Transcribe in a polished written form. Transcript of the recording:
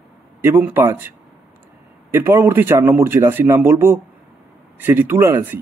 এবং 5। এর পরবর্তী 4 নম্বর যে রাশির নাম বলবো সেটি তুলা রাশি।